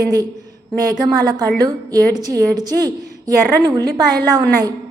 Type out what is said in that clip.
మేఘమాల కళ్ళు ఏడ్చి ఏడ్చి ఎర్రని ఉల్లిపాయల్లా ఉన్నాయి.